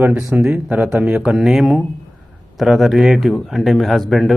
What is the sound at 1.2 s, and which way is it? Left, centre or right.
A man's voice, centre.